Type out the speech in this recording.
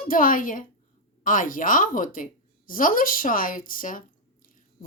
Опадає, а ягоди залишаються.